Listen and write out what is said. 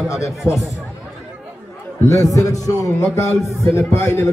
Avec force. Les élections locales, ce n'est pas une élection.